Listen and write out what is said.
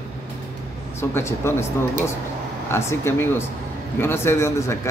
Son cachetones todos dos. Así que amigos, yo no sé de dónde sacar.